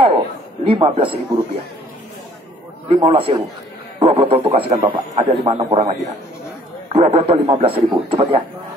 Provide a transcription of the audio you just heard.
Rp15.000. 15.000. Dua botol untuk kasihkan Bapak. Ada 5-6 orang lagi. Nah. Dua botol 15.000. Cepat ya.